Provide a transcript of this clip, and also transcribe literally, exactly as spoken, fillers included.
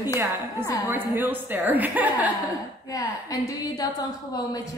Ja, dus ik word heel sterk. Ja, ja. En doe je dat dan gewoon met je